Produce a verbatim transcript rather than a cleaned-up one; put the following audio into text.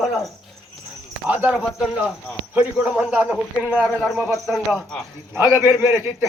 ಆಧಾರ ಬತ್ತಂಡ ಹೊಡಿಕೊಡ ಮಂದಾನ ಹುಟ್ಟಿನಾರ ಧರ್ಮ ಬತ್ತಂಡ ನಾಗ ಬೇರೆ ಬೇರೆ ಚಿತ್ತ.